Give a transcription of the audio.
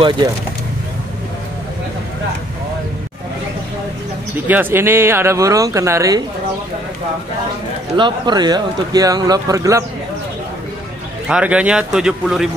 Aja. Di kios ini ada burung kenari loper ya, untuk yang loper gelap harganya 70.000.